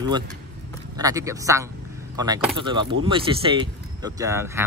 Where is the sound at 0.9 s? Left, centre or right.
Centre.